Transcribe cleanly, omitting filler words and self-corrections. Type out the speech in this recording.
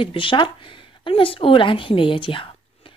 بالشعر المسؤول عن حمايتها.